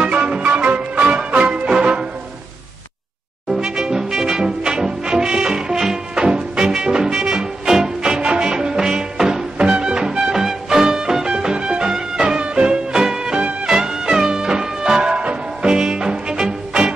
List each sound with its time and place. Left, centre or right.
0.0 s music: right
3.4 s brass instrument: centre
13.7 s music: centre